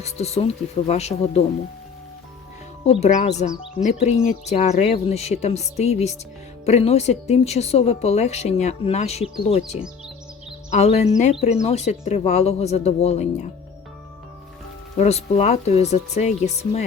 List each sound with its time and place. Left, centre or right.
0.0 s speech: centre
2.8 s speech: centre
14.9 s speech: left